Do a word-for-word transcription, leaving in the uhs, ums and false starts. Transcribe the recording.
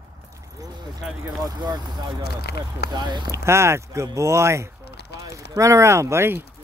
By the time you get him out the door, because now he's on a special diet. That's good boy. Run around, buddy.